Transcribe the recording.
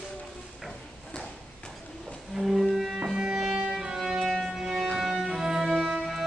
(no speech)